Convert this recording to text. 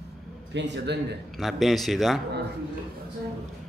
Пенсияда инди. На пенсии, да?